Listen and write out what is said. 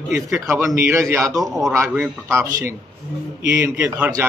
इसके खबर नीरज यादव और राघवेंद्र प्रताप सिंह ये इनके घर जा।